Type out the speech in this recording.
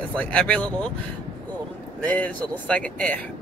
It's like every little smidge, little second, it